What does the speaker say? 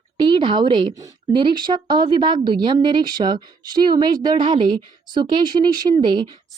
T ढावरे, निरीक्षक अ विभाग दुय्यम निरीक्षक श्री उमेश दढाले, सुकेशिनी शिंदे.